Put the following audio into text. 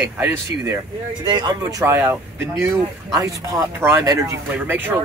Hey, I just see you there. Today I'm going to try out the new Ice Pop Prime Energy flavor. Make sure to